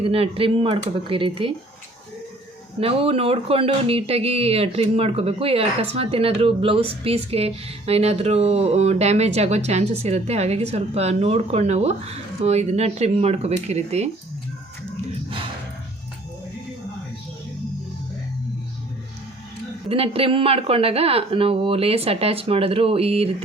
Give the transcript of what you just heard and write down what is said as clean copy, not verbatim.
ಇದನ್ನು ಟ್ರಿಮ್ ಮಾಡ್ಕೋಬೇಕು. ಈ ರೀತಿ ನಾವು ನೋಡಿಕೊಂಡು ನೀಟಾಗಿ ಟ್ರಿಮ್ ಮಾಡ್ಕೋಬೇಕು. ಅಕಸ್ಮಾತ್ ಏನಾದರೂ ಬ್ಲೌಸ್ ಪೀಸ್ಗೆ ಏನಾದರೂ ಡ್ಯಾಮೇಜ್ ಆಗೋ ಚಾನ್ಸಸ್ ಇರುತ್ತೆ. ಹಾಗಾಗಿ ಸ್ವಲ್ಪ ನೋಡ್ಕೊಂಡು ನಾವು ಇದನ್ನು ಟ್ರಿಮ್ ಮಾಡ್ಕೋಬೇಕು ಈ ರೀತಿ. ಇದನ್ನು ಟ್ರಿಮ್ ಮಾಡ್ಕೊಂಡಾಗ ನಾವು ಲೇಸ್ ಅಟ್ಯಾಚ್ ಮಾಡಿದ್ರು ಈ ರೀತಿ.